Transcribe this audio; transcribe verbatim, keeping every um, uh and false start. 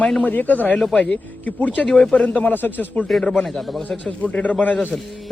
माइंडमध्ये एकच राहिलं पाहिजे की पुढच्या दिवाळीपर्यंत मला सक्सेसफुल ट्रेडर बनायचं. आता बघा, सक्सेसफुल ट्रेडर बनायचं असेल.